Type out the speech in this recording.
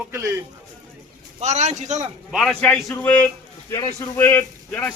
1280 चला. 1280 रुपये, 1300 रुपये, 1300.